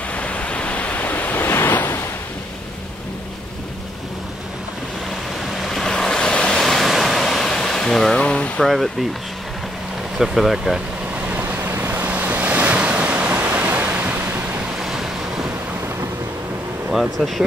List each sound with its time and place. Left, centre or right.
0.1 s waves: centre
5.6 s waves: centre
8.2 s a sound: centre
8.6 s speech: centre
10.1 s speech: centre
11.2 s waves: right
14.8 s waves: centre
16.9 s speech: centre